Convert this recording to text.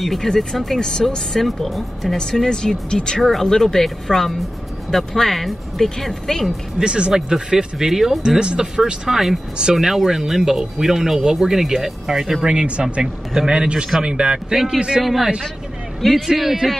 Because it's something so simple, and as soon as you deter a little bit from the plan, they can't think. This is like the fifth video, and this is the first time, so now we're in limbo. We don't know what we're gonna get. All right, they're bringing something. The manager's coming back. Thank you so much. You too. Take